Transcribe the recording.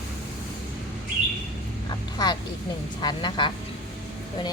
อัพถาดอีกหนึ่งชั้นนะคะ ตัวนี้